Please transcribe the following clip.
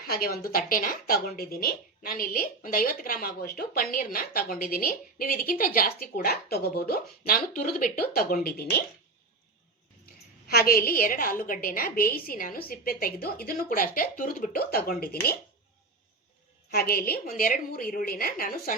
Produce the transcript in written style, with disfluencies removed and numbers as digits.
ಹಾಗೆ ಒಂದು ತಟ್ಟೆನ ತಗೊಂಡಿದ್ದೀನಿ. ನಾನಿಲ್ಲಿ ಒಂದು 50 ಗ್ರಾಮ್ ಆಗುವಷ್ಟು ಪನ್ನೀರ್ನ ತಗೊಂಡಿದ್ದೀನಿ. ನೀವು ಇದಕ್ಕಿಂತ ಜಾಸ್ತಿ ಕೂಡ ತಗೋಬಹುದು. ನಾನು ತುರಿದು ಬಿಟ್ಟು ತಗೊಂಡಿದ್ದೀನಿ. ಹಾಗೆ ಇಲ್ಲಿ 2 ಆಲೂಗಡ್ಡೆನ ಬೇಯಿಸಿ ನಾನು ಸಿಪ್ಪೆ ತೆಗೆದು ಇದನ್ನು ಕೂಡ ಅಷ್ಟೇ ತುರಿದ್ಬಿಟ್ಟು ತಗೊಂಡಿದ್ದೀನಿ. ಹಾಗೆ ಇಲ್ಲಿ ಒಂದ್ 2-3 ಈರುಳ್ಳಿನ ನಾನು ಸಣ್ಣ